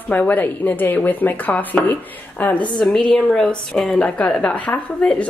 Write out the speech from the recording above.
My what I eat in a day with my coffee. This is a medium roast, and I've got about half of it is